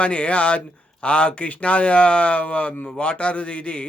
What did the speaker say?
కానీ ఆ కృష్ణా వాటర్ ఇది.